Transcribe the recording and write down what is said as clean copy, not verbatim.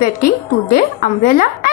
Waiting to their umbrella.